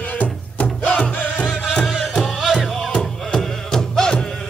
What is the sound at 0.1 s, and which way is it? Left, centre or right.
Music, left.